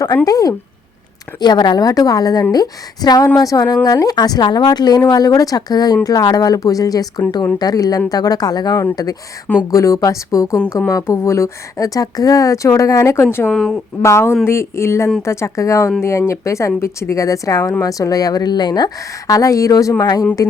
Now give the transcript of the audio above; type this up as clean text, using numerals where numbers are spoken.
అంటే ఎవరి అలవాటు వాళ్ళదండి. శ్రావణ మాసం అనగానే అసలు అలవాటు లేని వాళ్ళు కూడా చక్కగా ఇంట్లో ఆడవాళ్ళు పూజలు చేసుకుంటూ ఉంటారు. ఇల్లంతా కూడా కలగా ఉంటుంది. ముగ్గులు, పసుపు, కుంకుమ, పువ్వులు చక్కగా చూడగానే కొంచెం బాగుంది, ఇల్లంతా చక్కగా ఉంది అని చెప్పేసి అనిపించింది కదా శ్రావణ మాసంలో ఎవరిల్లైనా. అలా ఈరోజు మా ఇంటిని.